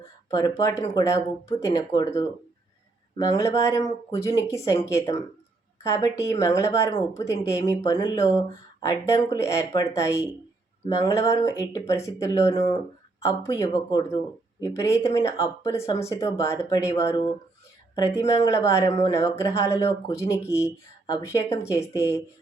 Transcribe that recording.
పొరపాటును కూడా ఉప్పు తినకూడదు. మంగళవారం కుజునికి సంకేతం కాబట్టి మంగళవారం ఉప్పు తింటే మీ పనుల్లో అడ్డంకులు ఏర్పడతాయి. మంగళవారం ఎట్టి పరిస్థితుల్లోనూ అప్పు ఇవ్వకూడదు. విపరీతమైన అప్పుల సమస్యతో బాధపడేవారు ప్రతి మంగళవారము నవగ్రహాలలో కుజునికి అభిషేకం చేస్తే.